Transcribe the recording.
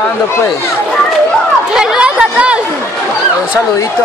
Pues. Saludos a todos. Un saludito.